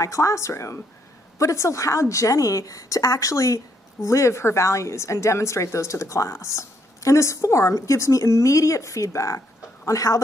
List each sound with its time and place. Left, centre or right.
0.0 s a woman's voice: left